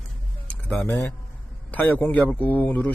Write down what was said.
그 다음에 타이어 공기압을 꾹.